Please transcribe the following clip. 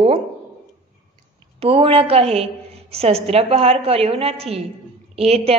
પૂર્ણ કહે, શસ્ત્ર પ્રહાર કર્યો નથી. એ.